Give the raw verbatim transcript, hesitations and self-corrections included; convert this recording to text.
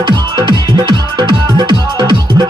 (no speech)